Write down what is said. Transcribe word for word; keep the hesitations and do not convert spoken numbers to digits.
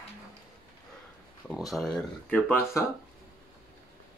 Vamos a ver qué pasa.